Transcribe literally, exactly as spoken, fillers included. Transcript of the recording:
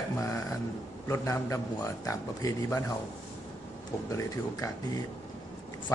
มาอันรดน้ำดำหัวตามประเพณีบ้านเฮา ผมก็เลยถือโอกาสนี้